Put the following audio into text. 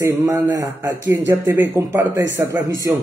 Semana aquí en Yap TV. Comparta esta transmisión.